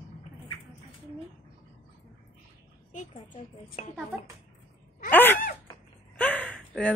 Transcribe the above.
Ih, kacau. Dapat. Ternyata.